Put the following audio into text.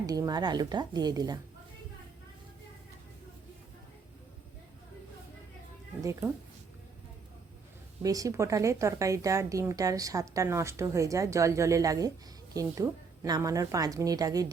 ডিম আর আলুটা দিয়ে দিলাম। দেখুন, বেশি ফোটালে তরকারিটা ডিমটার স্বাদটা নষ্ট হয়ে যায়, জল জলে লাগে, কিন্তু নামানোর 5 মিনিট আগে।